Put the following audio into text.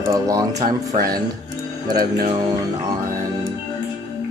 A longtime friend that I've known on.